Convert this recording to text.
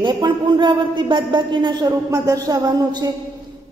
એને પણ પુનરાવર્તી બાદબાકીના સ્વરૂપમાં દર્શાવવાનું છે.